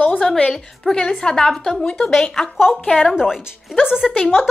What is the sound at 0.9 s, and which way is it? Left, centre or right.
Speech, centre.